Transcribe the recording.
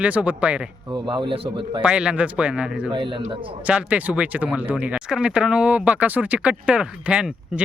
सोबत पायर आहे? हो, बाहुल्यासोबत पाहिजे. पहिल्यांदाच पळणार आहे जोडी. पहिल्यांदाच. चालतंय, शुभेच्छा तुम्हाला दोन्ही गाडी. नमस्कार मित्रांनो, बकासूरचे कट्टर फॅन.